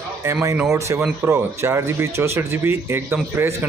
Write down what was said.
MI Note 7 Pro 4 GB 64 GB एकदम fresh.